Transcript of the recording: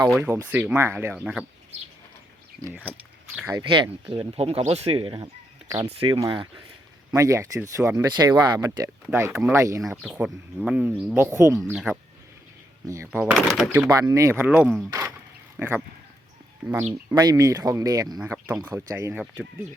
าที่ผมซื้อมาแล้วนะครับ นี่ครับ ขายแพงเกินผมกับว่าซื้อนะครับ การซื้อมา มาแยกชิ้นส่วนไม่ใช่ว่ามันจะได้กำไรนะครับ ทุกคนมันบ่คุ้มนะครับ นี่เพราะว่าปัจจุบันนี่พัดลม นะครับ มันไม่มีทองแดงนะครับ ต้องเข้าใจนะครับ จุดนี้